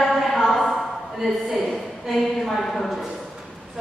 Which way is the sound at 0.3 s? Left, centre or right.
Centre.